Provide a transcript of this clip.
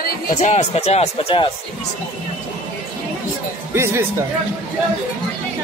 50 50 50। 20 20 का।